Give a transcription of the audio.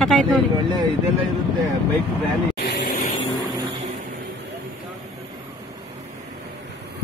ಆಯ್ತು ನೋಡಿ. ಒಳ್ಳೆ ಇದೆಲ್ಲ ಇರುತ್ತೆ, ಬೈಕ್ ರ್ಯಾಲಿ.